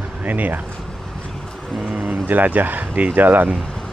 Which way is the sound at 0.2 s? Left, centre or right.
Right.